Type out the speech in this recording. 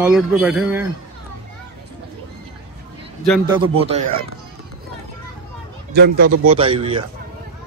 Mall road पे बैठे हुए हैं। जनता तो बहुत है यार, जनता तो बहुत आई हुई है।